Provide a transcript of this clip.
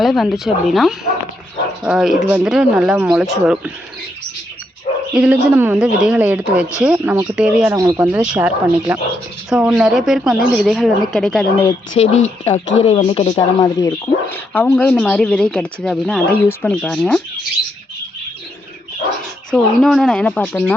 மழை வந்துச்சு அப்படின்னா இது வந்துட்டு நல்லா முளைச்சி வரும். இதுலேருந்து நம்ம வந்து விதைகளை எடுத்து வச்சு நமக்கு தேவையானவங்களுக்கு வந்து ஷேர் பண்ணிக்கலாம். ஸோ நிறைய பேருக்கு வந்து இந்த விதைகள் வந்து கிடைக்காது, இந்த செடி கீரை வந்து கிடைக்காத மாதிரி இருக்கும். அவங்க இந்த மாதிரி விதை கிடைச்சிது அப்படின்னா அதை யூஸ் பண்ணி பாருங்கள். ஸோ இன்னொன்று நான் என்ன பார்த்தேன்னா,